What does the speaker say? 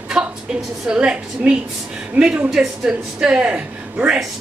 Cut into select meats, middle distance stare, breast.